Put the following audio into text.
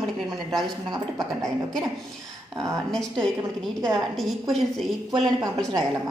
మనకి మనం డ్రా చేసుకున్నాం కాబట్టి పక్కన రాయండి, ఓకేనా. నెక్స్ట్ ఇక్కడ మనకి నీట్గా అంటే ఈక్వేషన్స్ ఈక్వల్ అని కంపల్సరీ రాయాలమ్మా.